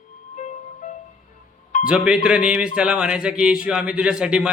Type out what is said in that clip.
जो पेत्र नेहमीच त्याला म्हणायचा की येशू, आम्ही तुझ्यासाठी.